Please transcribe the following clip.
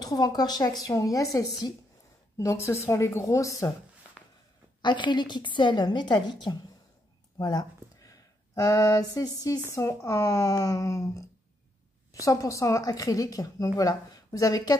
On trouve encore chez Action, il y a celle-ci. Donc ce sont les grosses acrylique XL métalliques. Voilà. Celles-ci sont en 100% acrylique. Donc voilà. Vous avez 4